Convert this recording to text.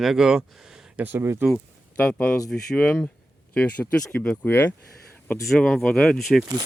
Ja sobie tu tarpa rozwiesiłem, tu jeszcze tyczki brakuje. Podgrzewam wodę, dzisiaj.